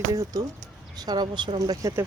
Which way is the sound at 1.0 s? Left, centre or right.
Right.